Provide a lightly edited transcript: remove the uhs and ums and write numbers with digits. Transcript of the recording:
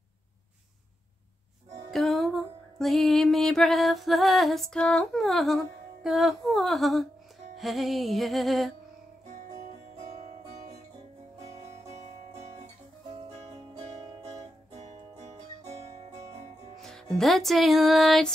Go on, leave me breathless, come on, go on, hey, yeah. The daylight's